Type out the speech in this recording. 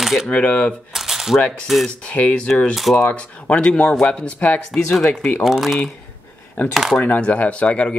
Getting rid of Rexes, Tasers, Glocks. Want to do more weapons packs. These are like the only M249s I have, so I gotta